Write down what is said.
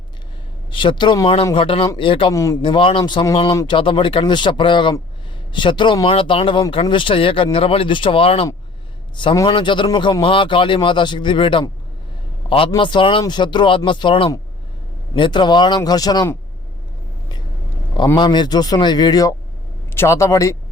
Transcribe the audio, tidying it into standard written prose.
శత్రు మానం ఘటనం ఏకం నివారణం సంహరణం చేతబడి కన్విష్ట ప్రయోగం శత్రు మాన తాండవం కన్విష్ట ఏక నిరబలి దుష్ట వారణం సంహరణం చతుర్ముఖం మహాకాళీ మాతా శక్తిపీఠం ఆత్మస్మరణం శత్రు ఆత్మస్మరణం నేత్రవారణం ఘర్షణం. అమ్మ, మీరు చూస్తున్న ఈ వీడియో చేతబడి.